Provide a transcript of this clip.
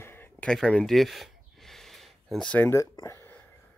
K-frame and diff, and send it.